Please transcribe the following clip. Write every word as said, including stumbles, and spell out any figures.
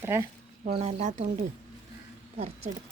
അത്ര ഗുണമില്ലാത്തതുകൊണ്ട് പറിച്ചെടുക്കും.